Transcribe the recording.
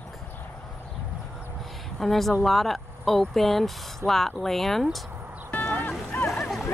And there's a lot of open, flat land.